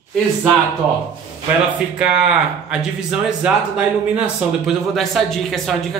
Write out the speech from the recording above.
Exato, ó. Pra ela ficar a divisão exata da iluminação. Depois eu vou dar essa dica, essa é uma dica.